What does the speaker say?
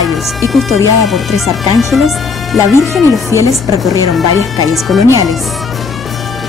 Y custodiada por tres arcángeles, la Virgen y los fieles recorrieron varias calles coloniales.